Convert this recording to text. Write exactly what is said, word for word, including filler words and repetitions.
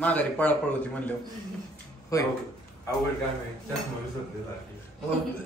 माघारी पळापळ होती म्हणल्यावर. होय. अवघड काम आहे, चष्मा विसरते सारखी. हो.